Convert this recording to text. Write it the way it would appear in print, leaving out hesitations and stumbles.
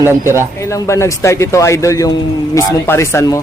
Lang tira. Kailan ba nag-start ito, idol, yung mismong parisan mo?